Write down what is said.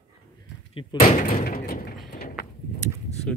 People here. So.